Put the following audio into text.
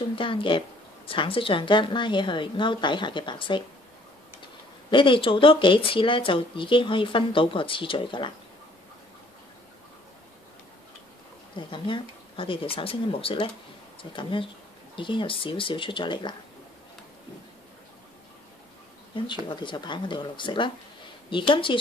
中間嘅橙色橡筋拉起去勾底下嘅白色。你哋做多幾次呢，就已經可以分到個次序㗎啦。就係咁樣，我哋條手繩嘅模式呢，就咁樣已經有少少出咗嚟啦。跟住我哋就擺我哋個綠色啦。而今次。